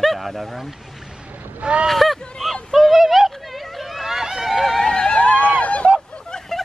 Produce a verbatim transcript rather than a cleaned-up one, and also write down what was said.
Say hi to everyone.